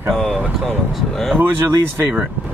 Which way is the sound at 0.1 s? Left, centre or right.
Centre.